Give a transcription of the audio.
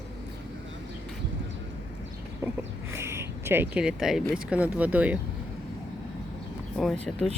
Чайки літають близько над водою. Ось, а тут.